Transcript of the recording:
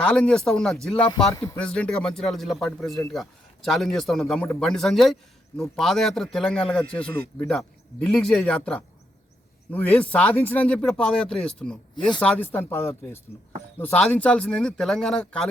Challenge చేస్తూ ఉన్న జిల్లా పార్టీ ప్రెసిడెంట్గా, మంచిర్యాల జిల్లా పార్టీ ప్రెసిడెంట్గా ఛాలెంజ్ చేస్తూ ఉన్న దమ్ముంటే బండి సంజయ్, నువ్వు పాదయాత్ర తెలంగాణగా చేసుడు బిడ్డ, ఢిల్లీకి చేయ యాత్ర. నువ్వేం సాధించినా అని చెప్పి పాదయాత్ర చేస్తున్నావు, ఏం సాధిస్తాను పాదయాత్ర చేస్తున్నావు? నువ్వు సాధించాల్సింది ఏంది? తెలంగాణ.